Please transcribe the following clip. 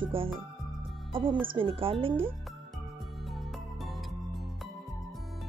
चुका है। अब हम इसमें निकाल लेंगे।